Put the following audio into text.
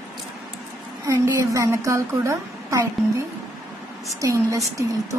And ఈ వెనకాల కూడా టైట్ ఉంది స్టెయిన్లెస్ స్టీల్తో.